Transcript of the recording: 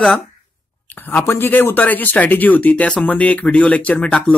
आपण जी काही उतार्याची स्ट्रॅटेजी होती त्यासंबंधी एक व्हिडिओ लेक्चर मी टाकलं.